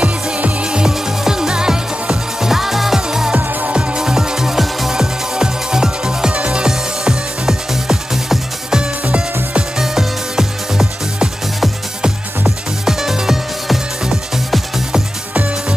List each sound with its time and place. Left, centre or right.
0.0 s music: right
3.3 s music: right
3.9 s music: centre
6.7 s music: centre
9.8 s music: centre
12.8 s music: centre